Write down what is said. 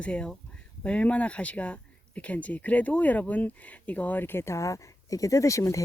보세요. 얼마나 가시가 이렇게 한지. 그래도 여러분 이거 이렇게 다 이렇게 뜯으시면 돼요.